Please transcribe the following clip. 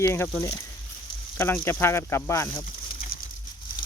เองครับตัวนี้ กำลังจะพากันกลับบ้านครับ